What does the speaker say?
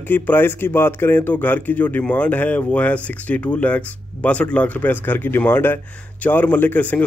की प्राइस की बात करें तो घर की जो डिमांड है वो है 62 लाख, 62 लाख रुपए इस घर की डिमांड है। 4 मरले का सिंगल।